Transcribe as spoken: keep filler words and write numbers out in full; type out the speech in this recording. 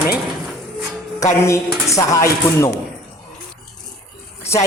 കഞ്ഞി സഹായിക്കുന്നു.